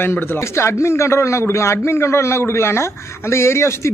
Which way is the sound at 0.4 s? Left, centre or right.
Left.